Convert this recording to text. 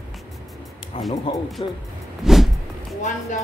I know how to. Wonder.